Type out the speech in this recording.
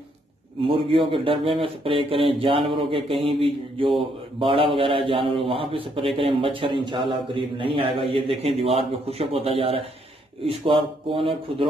मुर्गियों के डरबे में स्प्रे करें, जानवरों के कहीं भी जो बाड़ा वगैरह है जानवरों वहां पे स्प्रे करें, मच्छर इंशाअल्लाह करीब नहीं आएगा। ये देखें दीवार पे खुश्क होता जा रहा है। इसको आप कोने खुदरों।